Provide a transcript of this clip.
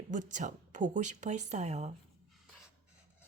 무척 보고 싶어 했어요.